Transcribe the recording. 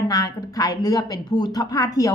นาขายเรือเป็นผู้พาเที่ยว